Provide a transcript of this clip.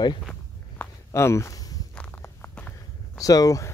So